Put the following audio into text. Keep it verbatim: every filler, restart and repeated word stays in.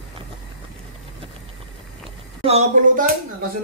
Mga kapulutan, ang kasunod.